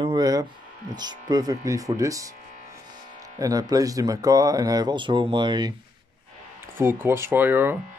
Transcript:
Firmware. It's perfectly for this. And I place it in my car, and I have also my full Crossfire.